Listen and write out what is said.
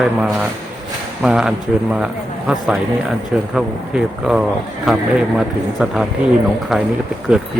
มาอัญเชิญมาพระไสยนี่อัญเชิญเข้ากรุงเทพก็ทำให้มาถึงสถานที่หนองคายนี้ก็เกิด